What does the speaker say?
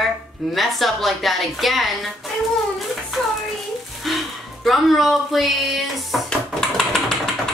Mess up like that again. I won't, I'm sorry. Drum roll, please.